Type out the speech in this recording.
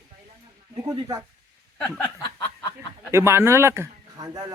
दुखू देतात. हे मानायला का? खांदा.